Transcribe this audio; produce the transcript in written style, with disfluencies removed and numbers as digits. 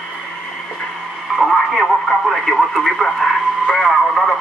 Ô Marquinhos, eu vou ficar por aqui, eu vou subir pra rodada.